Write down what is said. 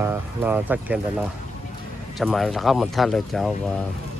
Nó tất cả nóจะมาแล้วมันท่าเลยเจ้าว่า。